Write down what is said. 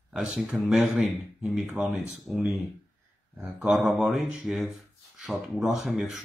Այսինքն Մեղրին հիմիկվանից ունի կառավարիչ եւ շատ ուրախ եմ եւ։